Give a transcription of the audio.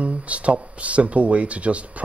Stop simple way to just